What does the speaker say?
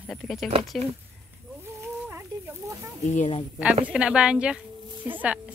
Tapi kecil-kecil. Oh, ada juga buah. Iyalah. Habis kena banjir, sisa.